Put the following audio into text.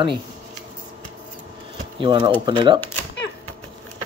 Honey, you want to open it up?